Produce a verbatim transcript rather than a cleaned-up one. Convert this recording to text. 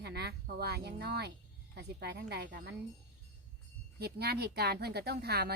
หั้นนะเพราะว่ายังน้อยถ้าสิไปทางใดก็มัน เหตุงานเหตุการณ์เพิ่นก็ต้องถาม.